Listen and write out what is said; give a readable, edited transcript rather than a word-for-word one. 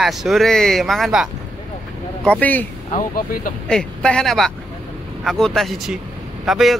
Sore mangan, Pak. Kopi. Aku kopi hitam. Eh, teh enak, Pak. Aku teh siji. Tapi.